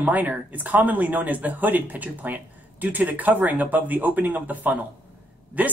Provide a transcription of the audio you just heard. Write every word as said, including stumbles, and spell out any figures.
Minor is commonly known as the hooded pitcher plant due to the covering above the opening of the funnel. This